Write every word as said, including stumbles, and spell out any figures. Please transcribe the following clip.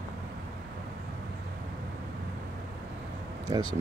That's some